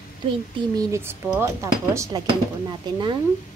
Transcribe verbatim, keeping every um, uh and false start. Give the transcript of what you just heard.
twenty minutes po. Tapos, lagyan po natin ng